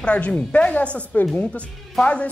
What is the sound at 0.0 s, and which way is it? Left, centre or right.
A woman's voice, left.